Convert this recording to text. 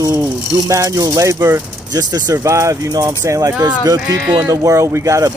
Do manual labor just to survive, you know what I'm saying? Like, there's good people in the world. We gotta